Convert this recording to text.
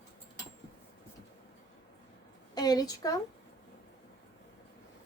Елічка.